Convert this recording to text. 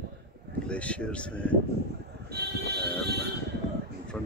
Glaciers हैं and in front.